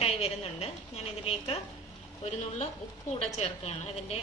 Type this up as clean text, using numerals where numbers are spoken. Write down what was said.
ആയി വരുന്നുണ്ട്. ഞാനിതിലേക്ക് ഒരു നുള്ള് ഉപ്പ് കൂടെ ചേർക്കുകയാണ്. ഇതിന്റെ